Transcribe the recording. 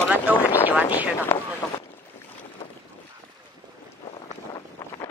我们都很喜欢吃的这种。